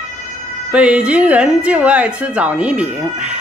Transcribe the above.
北京人就爱吃枣泥饼。